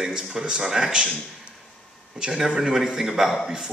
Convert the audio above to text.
Things put us on action, which I never knew anything about before.